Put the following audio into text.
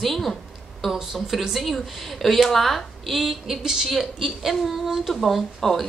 Um friozinho, eu ia lá e vestia. E é muito bom. Ó, ele